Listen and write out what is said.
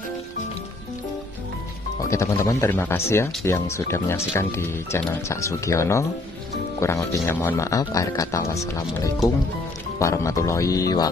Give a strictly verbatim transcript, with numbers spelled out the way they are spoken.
Oke teman-teman, terima kasih ya yang sudah menyaksikan di channel Cak Sugiono. Kurang lebihnya mohon maaf. Akhir kata, wassalamualaikum warahmatullahi wabarakatuh.